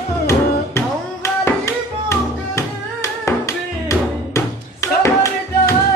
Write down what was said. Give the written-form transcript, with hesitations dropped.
गरीबों के दिल भी संभल जाए।